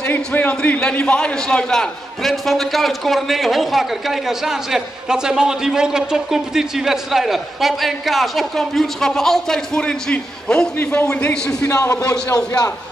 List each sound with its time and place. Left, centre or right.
0.0 s a man's voice: centre
11.7 s a man's voice: left
12.0 s a man's voice: left